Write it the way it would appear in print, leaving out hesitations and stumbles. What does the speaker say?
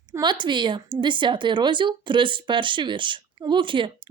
Матвія, 10 розділ, 31 вірш. Луки,